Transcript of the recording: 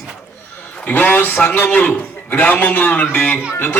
ఇగో సంఘములు గ్రామముల నుండి ఇతర.